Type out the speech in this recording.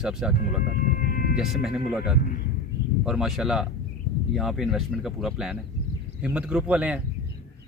साहब से आके मुलाकात करें, जैसे मैंने मुलाकात की। और माशाल्लाह यहाँ पे इन्वेस्टमेंट का पूरा प्लान है। हिम्मत ग्रुप वाले हैं।